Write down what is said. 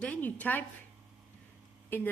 Then you type in